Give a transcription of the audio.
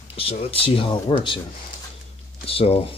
So let's see how it works here. So